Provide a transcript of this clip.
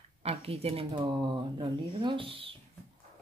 Aquí tienen los libros.